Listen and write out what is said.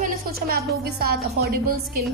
मैंने सोचा मैं आप लोगों के साथ अफोर्डेबल स्किन।